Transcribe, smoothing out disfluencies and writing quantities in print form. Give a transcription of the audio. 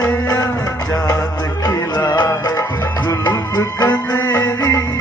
नया चांद खिला है, जुल्फ घनेरी।